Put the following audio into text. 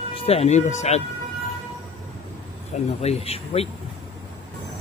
ايش تعني؟ بس عاد خلنا نريح شوي.